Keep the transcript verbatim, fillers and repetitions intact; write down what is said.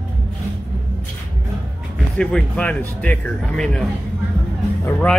Let's see if we can find a sticker. I mean, a, a right.